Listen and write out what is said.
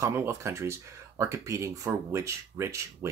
Commonwealth countries are competing for which rich.